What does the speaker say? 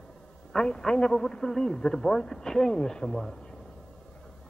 I never would have believed that a boy could change so much.